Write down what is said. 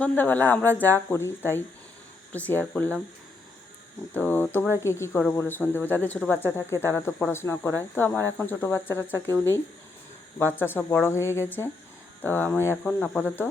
সন্ধ্যাবেলা আমরা যা করি তাই একটু শেয়ার করলাম। তো তোমরা কে কী করো বলো সন্ধ্যেবেলা? যাদের ছোটো বাচ্চা থাকে তারা তো পড়াশোনা করায়। তো আমার এখন ছোটো বাচ্চা টাচ্চা কেউ নেই, বাচ্চা সব বড় হয়ে গেছে। তো আমি এখন আপাতত।